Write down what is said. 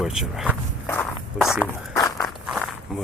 Вечора. Усім.